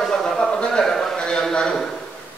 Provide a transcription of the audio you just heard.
Bapak pernah nggak dapat karyawan baru?